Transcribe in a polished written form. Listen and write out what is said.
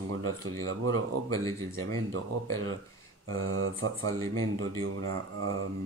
Un contratto di lavoro o per licenziamento o per fallimento di una